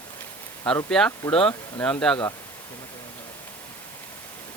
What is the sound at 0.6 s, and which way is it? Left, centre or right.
Speech, centre.